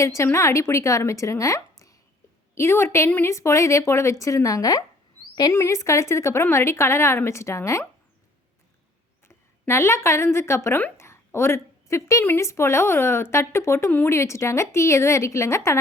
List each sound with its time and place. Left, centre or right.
0.0 s a woman's voice: left
2.6 s a woman's voice: left
5.5 s a woman's voice: left
9.2 s a woman's voice: left
10.9 s a sound: left
12.2 s a woman's voice: left